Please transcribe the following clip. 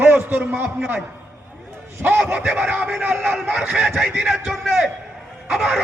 তোর মাপ নাই। সব হতে পারে, আমিন আল্লাহ মার খেয়েছে এই দিনের জন্য। আমার।